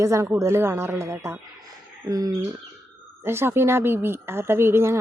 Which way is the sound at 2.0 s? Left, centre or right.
Right.